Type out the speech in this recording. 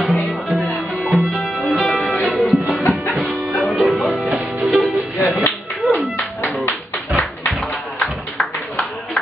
Yeah.